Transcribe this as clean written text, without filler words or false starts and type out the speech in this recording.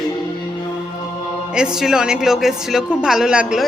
এসছিল, অনেক লোক এসছিল, খুব ভালো লাগলো।